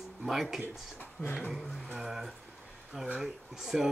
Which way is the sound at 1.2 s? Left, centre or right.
Centre.